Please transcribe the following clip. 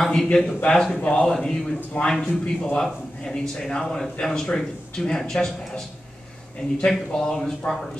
He'd get the basketball and he would line two people up and he'd say, now I want to demonstrate the two-hand chest pass. And you take the ball in this proper